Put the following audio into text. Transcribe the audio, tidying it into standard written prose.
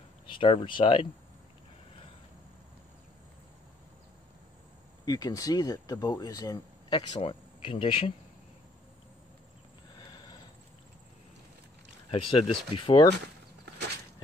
Starboard side. You can see that the boat is in excellent condition. I've said this before,